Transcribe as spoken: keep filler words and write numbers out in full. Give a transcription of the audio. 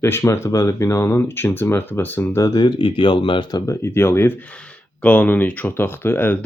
beş mərtəbəli binanın ikinci mərtəbəsindədir. İdeal mərtəbə, ideal ev. Qanuni iki otaqdır. Əldə.